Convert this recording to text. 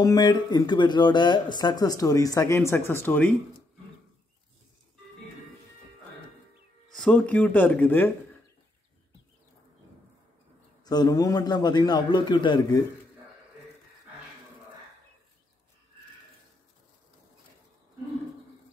Homemade இன்குபேட்டரோட success story, second success story. So க்யூட்டாக இருக்குது. So அதோட மூமெண்ட்லாம் பார்த்தீங்கன்னா அவ்வளோ க்யூட்டாக இருக்குது.